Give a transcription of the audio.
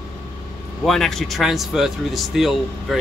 Won't actually transfer through the steel very